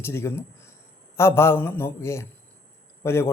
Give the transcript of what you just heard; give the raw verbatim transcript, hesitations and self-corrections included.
ിരിക്കുന്നു. ആ ഭാഗം നോക്കുകയെ വലിയ.